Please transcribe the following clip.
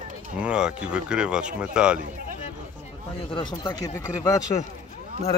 No, jaki wykrywacz metali. Panie, teraz są takie wykrywacze. Na